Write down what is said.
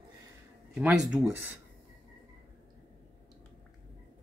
Tem mais duas.